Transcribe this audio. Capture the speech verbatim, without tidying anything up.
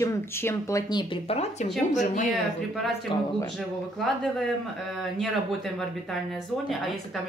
Чем, чем плотнее препарат, тем Чем глубже мы его плотнее препарат, тем мы глубже его выкладываем, э, не работаем в орбитальной зоне, а если там.